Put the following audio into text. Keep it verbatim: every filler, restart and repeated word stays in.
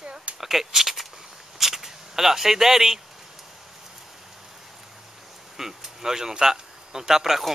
Ok. Agora, say daddy. Hum, hoje não tá, não tá pra.